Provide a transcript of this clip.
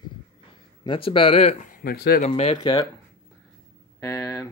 That's about it. Like I said, I'm Madcat, and